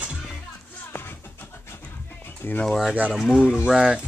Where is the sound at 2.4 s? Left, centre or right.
Left.